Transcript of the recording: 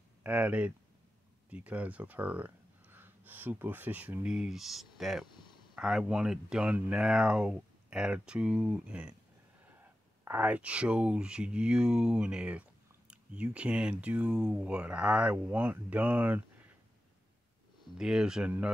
at it because of her superficial needs that I want it done now attitude, and I chose you, and if you can't do what I want done, there's another.